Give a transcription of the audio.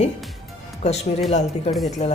काश्मीरी लाल तिखट घेतलेला.